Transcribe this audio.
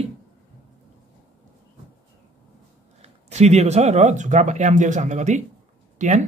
3 दिएको छ र झुकाव एम दिएको छ हामीलाई कति 10।